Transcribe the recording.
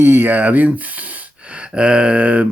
A więc.